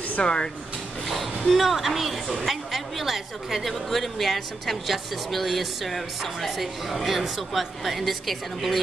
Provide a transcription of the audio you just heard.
Or No, I mean, I realized, okay, they were good and bad. Sometimes justice really is served, so on and so forth. But in this case, I don't believe.